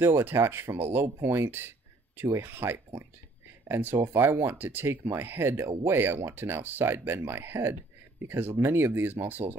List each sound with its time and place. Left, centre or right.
0.0 s speech: right
1.0 s speech: right